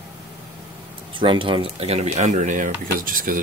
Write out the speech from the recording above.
Its run times are going to be under an hour because I